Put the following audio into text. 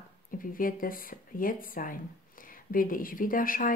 Wie wird es jetzt sein? Werde ich wieder scheitern?